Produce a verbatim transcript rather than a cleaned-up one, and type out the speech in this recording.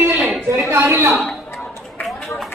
ചെറിയ കാര്യമില്ല.